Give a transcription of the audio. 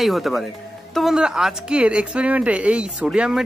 হতে পারে। তো বন্ধুরা, আজকের এক্সপেরিমেন্টে এই সোডিয়াম।